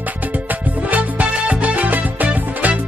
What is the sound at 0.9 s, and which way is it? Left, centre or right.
Music, right.